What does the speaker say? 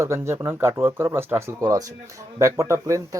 Organza panel কাট work করা plus tassel করা আছে। ব্যাকপার্টটা প্লেন।